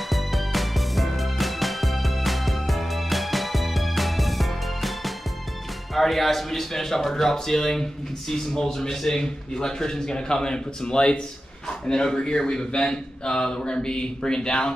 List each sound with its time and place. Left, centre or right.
0.1 s music: centre
5.9 s a man's voice: centre; by 14.7 s left